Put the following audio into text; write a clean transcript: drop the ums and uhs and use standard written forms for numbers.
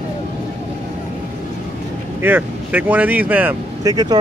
Here, take one of these, ma'am. Tickets are